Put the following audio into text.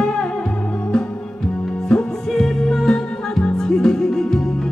속치마 같은.